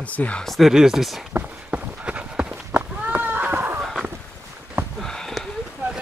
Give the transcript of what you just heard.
See how steady is this.